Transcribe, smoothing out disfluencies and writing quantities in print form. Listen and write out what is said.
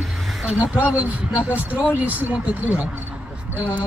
Направив на гастролі Симон Петлюра.